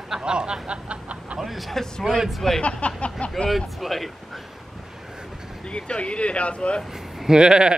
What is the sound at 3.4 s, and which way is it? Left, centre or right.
Speech, centre.